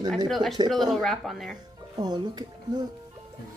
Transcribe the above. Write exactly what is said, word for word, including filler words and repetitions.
I put a, I should put a little wrap on there. Oh, look at look.